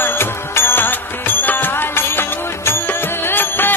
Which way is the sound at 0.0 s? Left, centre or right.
Left.